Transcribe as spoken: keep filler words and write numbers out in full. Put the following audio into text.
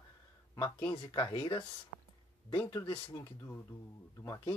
Mackenzie Carreiras. Dentro desse link do, do, do Mackenzie,